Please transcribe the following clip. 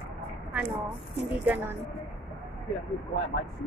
Ano, hindi ganon.